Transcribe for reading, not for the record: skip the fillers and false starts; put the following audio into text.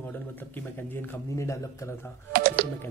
Model मतलब कि McKenzie and company ने डेवलप करा था। उसको।